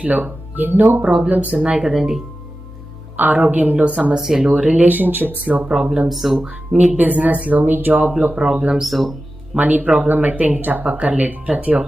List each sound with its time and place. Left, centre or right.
0.0 s speech: right
1.5 s speech: right
1.8 s speech: centre
3.2 s a woman's voice: right
4.2 s speech: centre; by 5.6 s right
5.6 s speech: centre
6.1 s speech: centre
6.5 s speech: right
8.2 s speech: right
8.8 s speech: centre
9.6 s speech: right